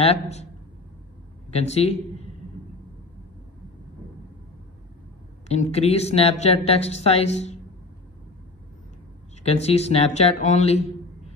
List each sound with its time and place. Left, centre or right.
0.0 s speech: left
1.5 s a man's voice: left
5.5 s speech: left
9.4 s speech: left